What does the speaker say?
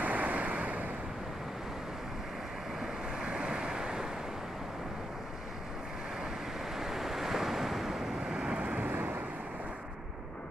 (no speech)